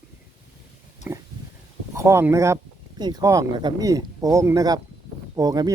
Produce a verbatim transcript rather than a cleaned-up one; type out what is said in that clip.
คล้องนะครับมีคล้องนะครับมีโป่งนะครับโป่งก็มี